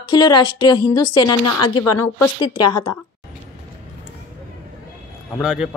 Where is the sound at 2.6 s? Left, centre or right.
Left.